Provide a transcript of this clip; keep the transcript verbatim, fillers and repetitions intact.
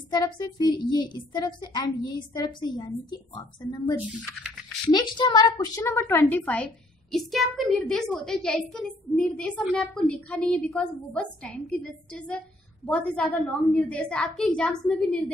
तरफ से, फिर ये इस तरफ से एंड ये इस तरफ से, यानी कि option number B. Next है हमारा question number twenty five. इसके आपके निर्देश होते हैं क्या? इसके निर्देश हमने आपको लिखा नहीं है because वो बस टाइम की वेस्टेज है, बहुत ही ज्यादा लॉन्ग निर्देश है। आपके एग्जाम्स में भी निर्देश।